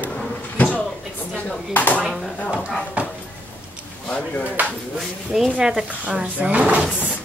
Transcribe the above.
Which will extend the life of it probably. These are the closets.